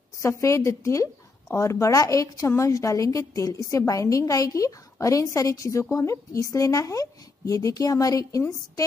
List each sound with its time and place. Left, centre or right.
0.2 s a woman's voice: left